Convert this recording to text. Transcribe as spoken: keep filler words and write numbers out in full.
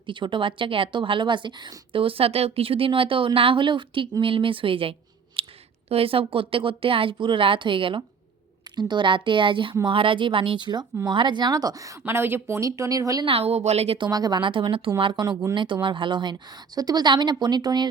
ছোটো বাচ্চাকে এত ভালোবাসে, তো ওর সাথে কিছুদিন হয়তো না হলেও ঠিক মেলমেশ হয়ে যায়। তো এসব করতে করতে আজ পুরো রাত হয়ে গেল। তো রাতে আজ মহারাজই বানিয়েছিল। মহারাজ জানো তো, মানে ওই যে পনির টনির হলে না ও বলে যে তোমাকে বানাতে হবে না, তোমার কোনো গুণ নেই, তোমার ভালো হয় না। সত্যি বলতে আমি না পনির টনির।